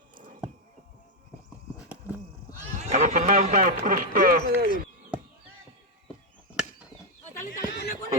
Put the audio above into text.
आणि पुन्हा एकदा उत्कृष्ट.